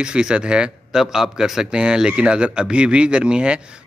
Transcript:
20% है तब आप कर सकते हैं, लेकिन अगर अभी भी गर्मी है।